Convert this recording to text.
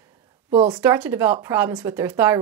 will start to develop problems with their thyroid.